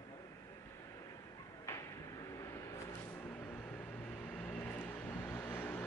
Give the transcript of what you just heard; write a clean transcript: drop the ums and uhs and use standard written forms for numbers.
(no speech)